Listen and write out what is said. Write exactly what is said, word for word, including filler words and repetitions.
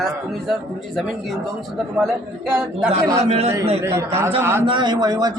आज तुम्ही जर तुमची जमीन घेऊन जाऊन सुद्धा तुम्हाला त्या दाखले मिळत नाही. त्यांचं म्हणणं हे वहिवाटी.